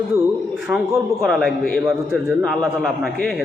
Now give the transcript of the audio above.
শুধু সংকল্প করা লাগবে এবাদতের জন্য, আল্লাহ তাআলা আপনাকে।